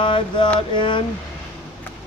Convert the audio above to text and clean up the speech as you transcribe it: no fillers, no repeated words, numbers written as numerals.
That in.